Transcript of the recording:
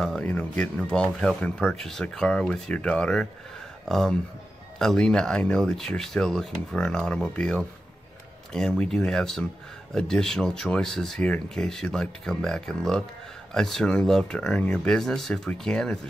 Get involved helping purchase a car with your daughter. Alina, I know that you're still looking for an automobile, and we do have some additional choices here in case you'd like to come back and look. I'd certainly love to earn your business if we can. If there's